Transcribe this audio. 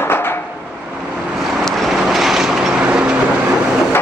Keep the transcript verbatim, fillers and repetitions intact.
(no speech)